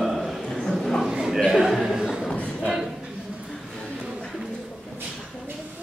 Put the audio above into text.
Yeah.